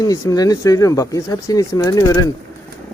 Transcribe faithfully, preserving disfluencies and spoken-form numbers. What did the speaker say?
İsimlerini söylüyorum bak. Hepsinin isimlerini öğren.